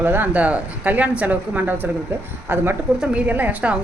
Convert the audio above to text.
அவ்வளோதான். அந்த கல்யாண செலவுக்கு மண்டப செலவுக்கு இருக்குது. அது மட்டும் கொடுத்தா மீதியெல்லாம் எக்ஸ்ட்ரா அவங்க.